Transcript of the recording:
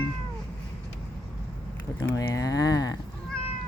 고등어야.